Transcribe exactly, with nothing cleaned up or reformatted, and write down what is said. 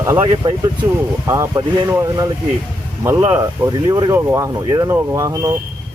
అలాగే పైపెచ్చు ఆ పదిహేను వాహనాలకి మళ్ళా ఒక రిలీవర్గా ఒక వాహనం, ఏదైనా ఒక వాహనం.